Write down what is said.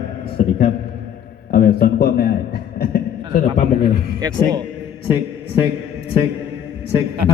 สวัสดีครับ เอาแบบสอนความได้ ใช่แต่ปั๊มมองเลย เอ็กโค เช็คเช็คเช็คเช็คเช็ค.